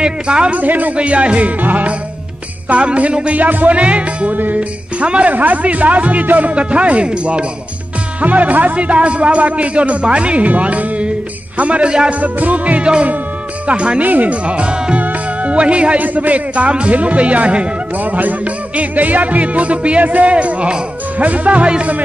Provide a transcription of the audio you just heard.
कामधेनु गैया हे। कामधेनु गैया कोन हे? कोन हे? हमर घासीदास की जौन कथा हे, वाह, वाह। हमर घासीदास बाबा के जौन बानी हे, बानी हे। हमर या सतगुरु के जौन कहानी हे, हाँ। वही है इसमें कामधेनु गैया हे। वाह भाई। ये गैया के दूध पिए से हंसा है इसमें।